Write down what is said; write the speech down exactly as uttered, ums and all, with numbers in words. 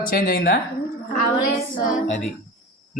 Change అయిందా? అవలేదు sir. అది.